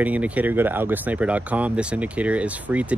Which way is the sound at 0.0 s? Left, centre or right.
Centre.